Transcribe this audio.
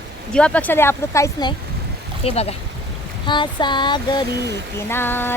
जीवापेक्षा लय आपलं काहीच नाही. हे बघा, हा सागरी किनारा.